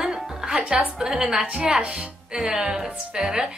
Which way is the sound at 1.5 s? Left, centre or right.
Right.